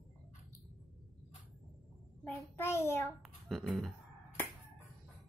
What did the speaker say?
Bye bye.